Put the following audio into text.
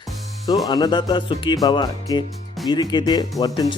So Annadata సుఖీభవకి వీరికైతే వర్తించ.